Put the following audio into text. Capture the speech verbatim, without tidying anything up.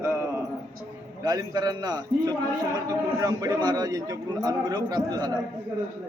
डाळिंबकरांना सद्गुरू समर्थ कोंडीराम बडे महाराज यांच्याकडून अनुग्रह प्राप्त झाला.